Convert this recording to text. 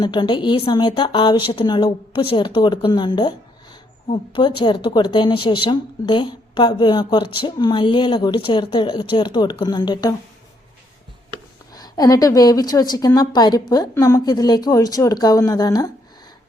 വന്നിട്ടുണ്ട്. ഈ സമയത്ത് ആവശ്യത്തിനുള്ള ഉപ്പ് ചേർത്ത് കൊടുക്കുന്നുണ്ട്. ഉപ്പ് ചേർത്ത് കൊടുത്തതിന് ശേഷം കുറച്ച് മല്ലിയില കൂടി ചേർത്ത് കൊടുക്കുന്നുണ്ട് കേട്ടോ. എന്നിട്ട് വേവിച്ച് വച്ചിരിക്കുന്ന പരിപ്പ് നമുക്കിതിലേക്ക് ഒഴിച്ചു കൊടുക്കാവുന്നതാണ്.